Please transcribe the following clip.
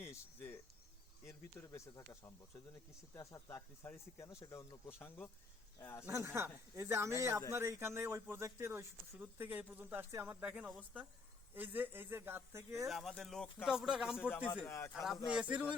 যে এর ভিতরে বেঁচে থাকা সম্ভব। সেজন্য কৃষিতে আসার চাকরি ছাড়িয়েছি কেন সেটা অন্য প্রসঙ্গ। না না, এই যে আমি আপনার এইখানে ওই প্রজেক্টের ওই শুরু থেকে এই পর্যন্ত আসছি, আমার দেখেন অবস্থা, এই যে গাছ থেকে আমাদের লোক ফুটা ফুটা ঘাম পড়তেছে, আর আপনি এসি রুমের।